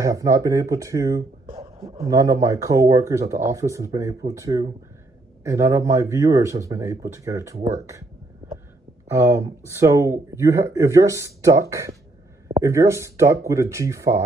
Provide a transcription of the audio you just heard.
I have not been able to. None of my coworkers at the office has been able to, and none of my viewers has been able to get it to work. So if you're stuck with a G5.